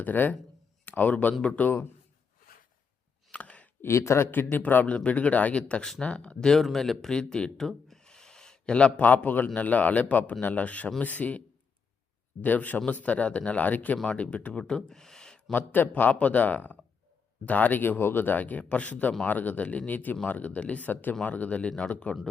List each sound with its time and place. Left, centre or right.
0.0 s speech: left
3.3 s a sound: left
3.8 s speech: left
4.5 s speech: left; by 6.6 s centre
6.6 s speech: centre
7.1 s a sound: centre
9.0 s speech: left; by 15.5 s centre
15.5 s speech: left